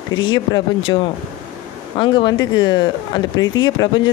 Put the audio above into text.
பெரிய பிரபஞ்சம். அங்கே வந்து அந்த பெரிய பிரபஞ்ச.